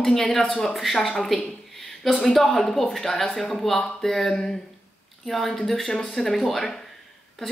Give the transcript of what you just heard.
Någonting ändras så förstörs allting. Det var som idag höll det på att förstöras för jag kom på att jag har inte duschat, jag måste tvätta mitt hår. Fast